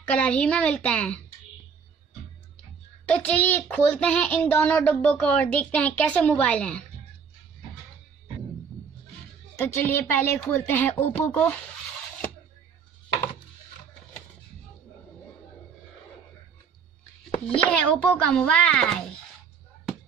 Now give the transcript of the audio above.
Colour ही में मिलते हैं। तो चलिए खोलते हैं इन दोनों डब्बों को और देखते हैं कैसे मोबाइल हैं। तो चलिए पहले खोलते हैं ओप्पो को। ये है ओप्पो का मोबाइल।